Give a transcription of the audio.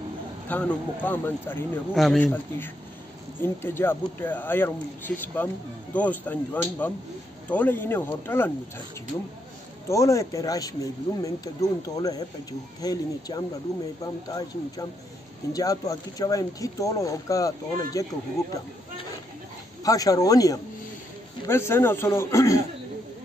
Thanum muqaman tarine ruh. Amin. In ke ja but ayarum sis bam, dostan juan bam, tole ine hotelan mutharchilum, tole ke rash mebilum, men ke dun tole hepachi kheling cham, ladu meibam, tash cham, inja to akichawayam thi tolo oka, tole jek hurutam. Phasharoniam. Bes sena solo.